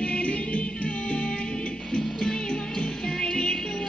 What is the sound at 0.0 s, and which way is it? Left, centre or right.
Music, left.